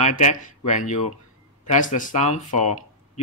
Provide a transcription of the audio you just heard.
That when you press the thumb for